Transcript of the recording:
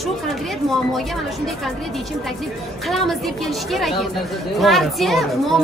Shu konkret muammoga mana shunday konkret yechim taklif qilamiz deb kelish kerak edi. Partiya.